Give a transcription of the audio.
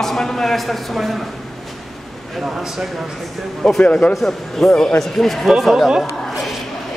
Mas não merece estar titular ainda não. É ganso, tem que ter. Ô, Feira, agora essa aqui não pode falhar, não.